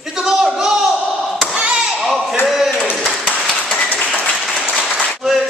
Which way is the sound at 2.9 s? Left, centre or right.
Centre.